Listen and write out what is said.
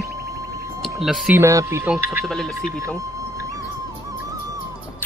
लस्सी मैं पीता हूँ, सबसे पहले लस्सी पीता हूँ।